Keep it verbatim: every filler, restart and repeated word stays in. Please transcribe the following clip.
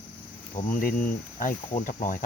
ถมดินให้โคนสักหน่อยครับ